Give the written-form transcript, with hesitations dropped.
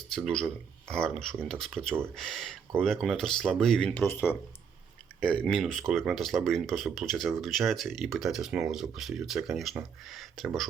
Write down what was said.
Це дуже гарно, що він так спрацьовує. Коли акумулятор слабий, він просто мінус, коли акумулятор слабий, він просто, виходить, виключається і питається знову запустити. Це, звісно, треба, щоб.